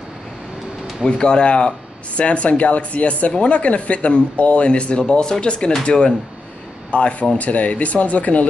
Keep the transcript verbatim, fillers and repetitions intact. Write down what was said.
We've got our Samsung Galaxy S seven. We're not gonna fit them all in this little bowl, so we're just gonna do an iPhone today. This one's looking a little